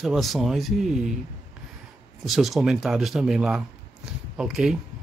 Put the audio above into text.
Observações e os seus comentários também lá, ok?